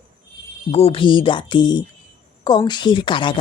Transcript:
গভীর রাতে কংসের কারাগার।